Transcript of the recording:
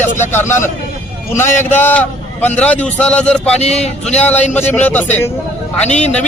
असल्या कारणानं पुन्हा एकदा 15 दिवसाला जर पाणी जुन्या लाईनमध्ये मिळत असेल आणि नवीन.